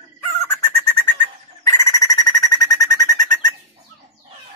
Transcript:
(no speech)